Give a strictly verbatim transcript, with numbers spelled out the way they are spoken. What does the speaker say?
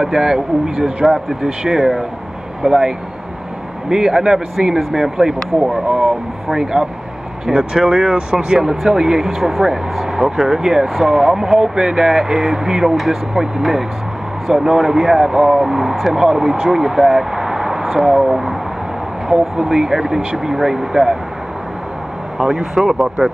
That who we just drafted this year, but like me, I never seen this man play before. Um, Frank, I can't. Ntilikina or something? Yeah, Ntilikina, yeah, he's from France. Okay. Yeah, so I'm hoping that if he don't disappoint the Knicks. So knowing that we have um, Tim Hardaway Junior back, so hopefully everything should be right with that. How do you feel about that?